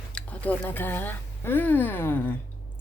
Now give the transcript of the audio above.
ขอโทษนะคะ